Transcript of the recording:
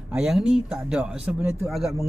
Yang ni tak ada. So benda tu agak.